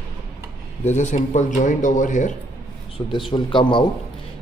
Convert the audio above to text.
There's a simple joint over here, so this will come out.